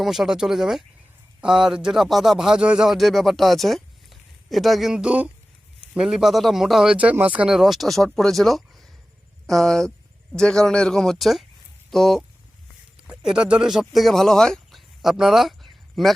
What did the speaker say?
সমস্যাটা চলে যাবে। আর যেটা পাতা ভাঁজ হয়ে যাওয়ার যে ব্যাপারটা আছে, এটা কিন্তু মেনলি পাতাটা মোটা হয়েছে, মাঝখানে রসটা শর্ট পড়েছিল, যে কারণে এরকম হচ্ছে। তো এটার জন্য সবথেকে ভালো হয় আপনারা।